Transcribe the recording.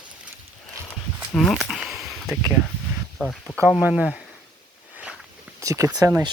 Ну, таке. Так, поки в мене тільки це.